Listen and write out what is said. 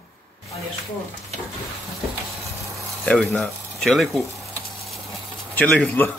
Ali je škol. Evo ih na čeliku. Čelik.